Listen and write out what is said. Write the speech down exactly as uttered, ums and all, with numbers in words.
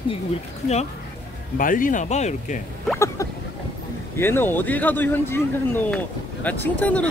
근데 이거 왜 이렇게 크냐? 말리나봐 이렇게. 얘는 어딜 가도 현지인 같노. 아, 칭찬으로.